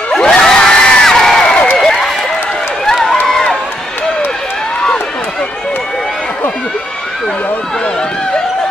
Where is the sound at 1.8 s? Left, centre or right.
Centre.